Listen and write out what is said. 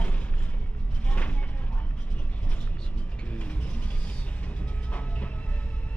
Some goodies.